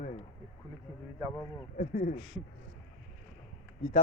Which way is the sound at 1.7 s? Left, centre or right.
Left.